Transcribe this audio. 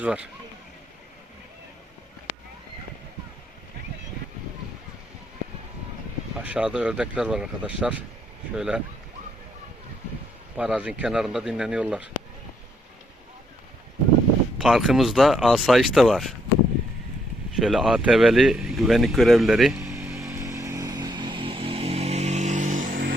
Var. Aşağıda ördekler var arkadaşlar. Şöyle barajın kenarında dinleniyorlar. Parkımızda asayiş de var. Şöyle ATV'li güvenlik görevlileri.